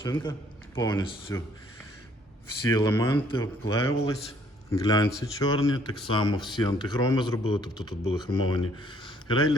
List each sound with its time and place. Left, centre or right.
0.0 s speech: centre
2.6 s speech: centre
9.0 s a sound: centre